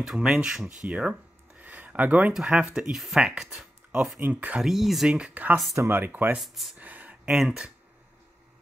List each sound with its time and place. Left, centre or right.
0.0 s speech: centre
1.6 s a sound: right
2.3 s speech: centre
4.2 s speech: right
4.6 s speech: centre
5.1 s speech: centre
6.4 s speech: centre
6.8 s a sound: right
7.2 s speech: centre